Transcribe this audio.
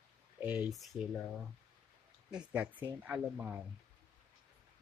Ei schillen. Dus dat zijn allemaal.